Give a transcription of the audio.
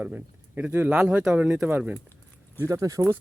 পারবেন। এটা যদি লাল হয় তাহলে নিতে পারবেন। যদি আপনি সবুজ।